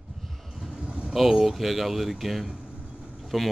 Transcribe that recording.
Oh, okay, I got lit again. From